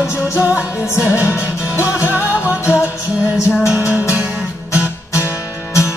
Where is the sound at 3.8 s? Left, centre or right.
Left.